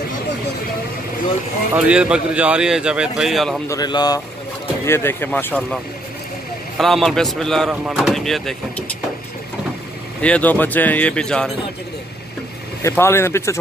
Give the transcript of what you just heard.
और ये बकरी जा रही है जावेद भाई, अल्हम्दुलिल्लाह। ये देखें माशाअल्लाह, आराम बिस्मिल्लाहिर्रहमानिर्रहीम। ये देखें, ये दो बच्चे हैं, ये भी जा रहे हैं। ये फाल पीछे।